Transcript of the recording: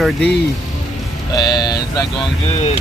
Man, it's not going good.